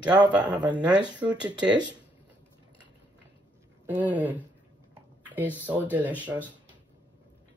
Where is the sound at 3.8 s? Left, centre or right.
Centre.